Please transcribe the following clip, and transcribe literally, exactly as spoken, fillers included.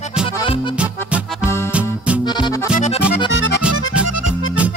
(no speech)